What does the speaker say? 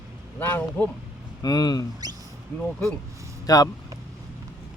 หน้าลงทุ่ม อืม กิโลครึ่ง ครับ